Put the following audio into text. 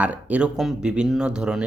আর এরকম বিভিন্ন ধরনের।